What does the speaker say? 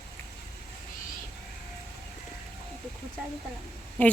একটু খোঁচা দিতে। এই।